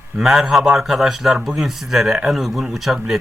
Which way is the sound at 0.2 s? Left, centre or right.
Centre.